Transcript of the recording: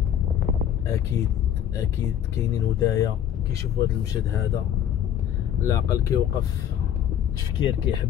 أكيد أكيد كاينين ودايا كيشوفوا هذا المشهد هذا، العقل كيوقف، التفكير كيحبس.